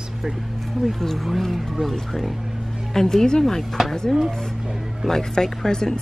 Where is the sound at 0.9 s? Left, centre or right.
Centre.